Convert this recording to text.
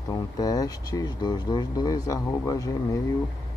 Então, testes222@gmail.